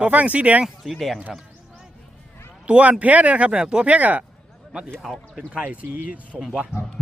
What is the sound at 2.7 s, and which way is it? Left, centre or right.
Speech, centre.